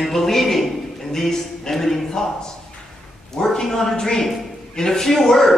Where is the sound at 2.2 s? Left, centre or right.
Left.